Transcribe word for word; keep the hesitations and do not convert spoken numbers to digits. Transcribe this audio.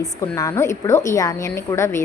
తీసుకున్నాను. ఇప్పుడు ఈ ఆనియన్ని కూడా.